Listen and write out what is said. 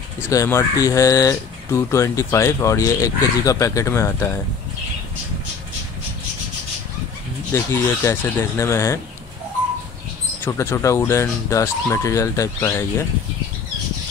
इसका MRP है 225 और ये 1 kg का पैकेट में आता है। देखिए ये कैसे देखने में है, छोटा छोटा wooden dust material type का है ये।